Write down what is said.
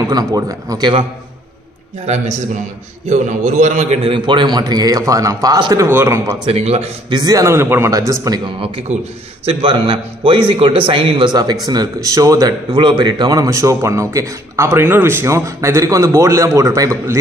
உங்களுக்கு நான் போடுவேன். ஓகேவா? யாராவது மெசேஜ் பண்ணுவாங்க, யோ நான் ஒரு வாரமாக கேட்டுருக்கேன் போடவே மாட்டேங்க. ஏப்பா நான் பார்த்துட்டு போடுறேன்ப்பா, சரிங்களா? பிஸியாக இருந்தால் கொஞ்சம் போட மாட்டேன், அட்ஜஸ்ட் பண்ணிக்கோங்க. Okay cool. So இப்போ பாருங்களேன், y is equal to sin inverse of xன்னு இருக்குது. ஷோ that இவ்வளோ பெரிய டேர்மை நம்ம ஷோ பண்ணோம். ஓகே, அப்புறம் இன்னொரு விஷயம், நான் இது வரைக்கும் வந்து போர்டில் தான் போட்டிருப்பேன். இப்போ